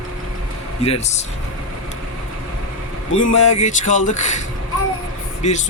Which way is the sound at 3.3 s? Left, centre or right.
Centre.